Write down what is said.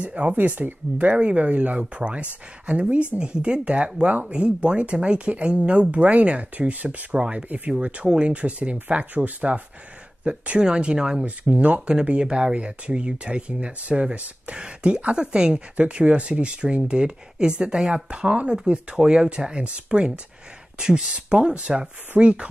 Obviously, very, very low price. And the reason he did that, well, he wanted to make it a no-brainer to subscribe if you were at all interested in factual stuff, that $2.99 was not going to be a barrier to you taking that service. The other thing that CuriosityStream did is that they are partnered with Toyota and Sprint to sponsor free